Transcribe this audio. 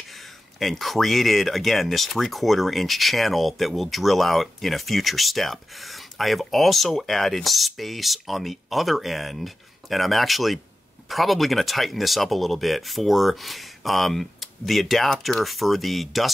and created, again, this 3/4 inch channel that we'll drill out in a future step. I have also added space on the other end, and I'm actually probably going to tighten this up a little bit for the adapter for the dust